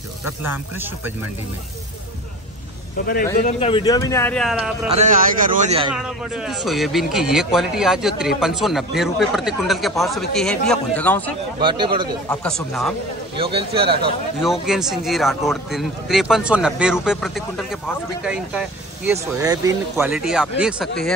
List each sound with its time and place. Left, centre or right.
3.4 s speech: centre
4.9 s a man's voice: right
5.9 s speech: centre
11.6 s a man's voice: centre
12.3 s speech: centre
13.4 s a man's voice: centre
14.4 s speech: centre